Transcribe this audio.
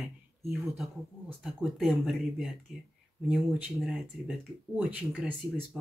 И его такой голос, такой тембр, ребятки. Мне очень нравится, ребятки. Очень красиво исполнение.